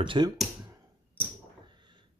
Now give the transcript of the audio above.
Two.